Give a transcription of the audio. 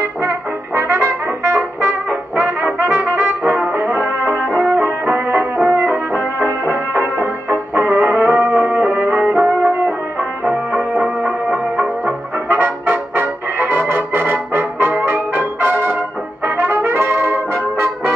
(no speech)